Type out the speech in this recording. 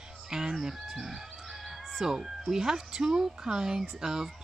and Neptune. So we have two kinds of